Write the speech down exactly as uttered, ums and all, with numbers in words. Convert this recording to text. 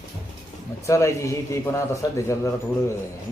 मग चालायची ही ती, पण आता सध्याच्या जरा थोडं.